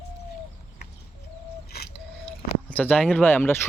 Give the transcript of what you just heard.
আচ্ছা জাহাঙ্গীর ভাই, আমরা।